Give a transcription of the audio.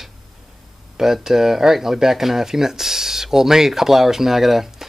But alright, I'll be back in a few minutes. Well, maybe a couple hours from now. I gotta